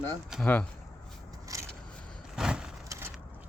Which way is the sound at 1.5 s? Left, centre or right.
Right.